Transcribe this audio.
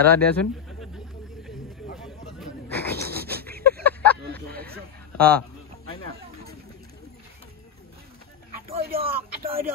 এটা দিয়াচোন।